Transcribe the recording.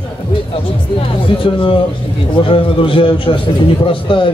Действительно, уважаемые друзья и участники, непростая.